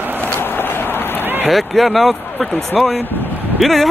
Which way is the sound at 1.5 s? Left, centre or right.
Centre.